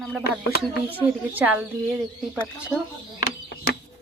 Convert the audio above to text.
আমরা ভাত বসিয়ে দিয়েছি, এদিকে চাল ধুয়ে দেখতেই পাচ্ছ।